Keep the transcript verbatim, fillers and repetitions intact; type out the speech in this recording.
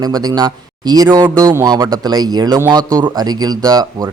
பார்த்தீங்கன்னா ஈரோடு மாவட்டத்தில் எழுமாத்தூர் அருகில் தான் ஒரு.